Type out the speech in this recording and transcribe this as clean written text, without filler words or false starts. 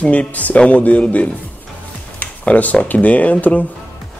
MIPS é o modelo dele. Olha só aqui dentro.